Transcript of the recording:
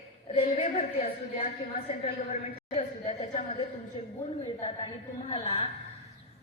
Railway भरती असू द्या किंवा सेंट्रल गव्हर्नमेंट असू द्या, त्याच्यामध्ये तुमचे गुण मिळतात आणि तुम्हाला.